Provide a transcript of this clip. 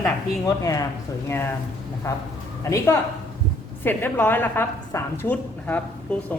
ณะที่งดงามสวยงามนะครับ อันนี้ก็ เสร็จเรียบร้อยแล้วครับ3ชุดนะครับรูปทรง